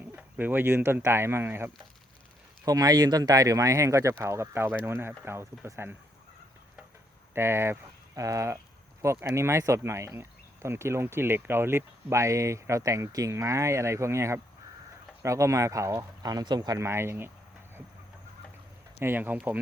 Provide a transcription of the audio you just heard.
หรือว่ายืนต้นตายมั่งนะครับ พวกไม้ยืนต้นตายหรือไม้แห้งก็จะเผากับเตาใบนู้นนะครับ เตาซุปเปอร์ซัน แต่ พวกอันนี้ไม้สดหน่อยต้นขี้ลงขี้เหล็กเราลิดใบเราแต่งกิ่งไม้อะไรพวกนี้ครับ เราก็มาเผาเอาน้ำส้มควันไม้อย่างเงี้ย ครับ เนี่ยอย่างของผม